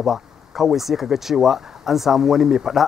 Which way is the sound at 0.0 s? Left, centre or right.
Centre.